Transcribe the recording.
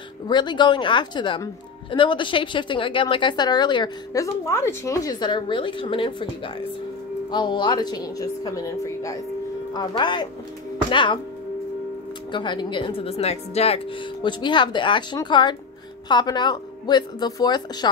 Really going after them. And then with the shape-shifting, again, like I said earlier, there's a lot of changes that are really coming in for you guys. A lot of changes coming in for you guys. All right. Now, go ahead and get into this next deck, which we have the action card popping out with the fourth chakra.